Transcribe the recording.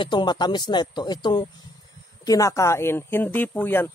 Itong matamis na ito, itong kinakain, hindi po yan.